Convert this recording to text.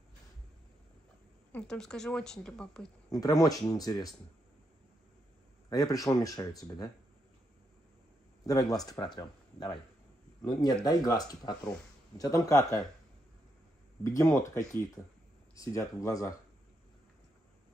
Ну, там скажи, очень любопытно. Ну, прям очень интересно. А я пришел, мешаю тебе, да? Давай глазки протрем. Давай. Ну, нет, дай глазки протру. У тебя там какая? Бегемоты какие-то сидят в глазах.